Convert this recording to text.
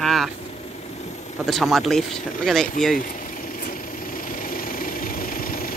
Half by the time I'd left. But look at that view.